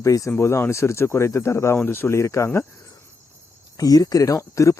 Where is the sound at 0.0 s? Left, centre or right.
Left.